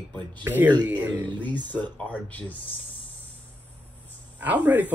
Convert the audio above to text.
But Jennie and Lisa are just... I'm ready for.